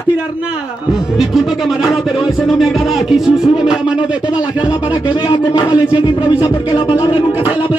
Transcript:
Tirar nada. Disculpa, camarada, pero eso no me agrada. Aquí súbeme la mano de toda la grada para que vea cómo Valenciano improvisa, porque la palabra nunca se la